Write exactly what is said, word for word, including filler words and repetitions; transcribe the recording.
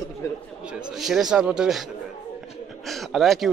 šedesát šedesát otevírá. A na jaký